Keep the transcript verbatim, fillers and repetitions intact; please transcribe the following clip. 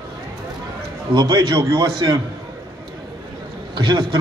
Labai džiaugiuosi, kad šitas.